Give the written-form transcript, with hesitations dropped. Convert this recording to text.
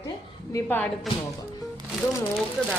ഇനിയിപ്പോൾ അടുത്ത് നോക്കാം. ഇത് മോക്ക്.